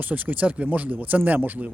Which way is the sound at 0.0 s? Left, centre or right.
Right.